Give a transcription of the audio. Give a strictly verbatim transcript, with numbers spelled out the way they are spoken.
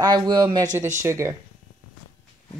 I will measure the sugar.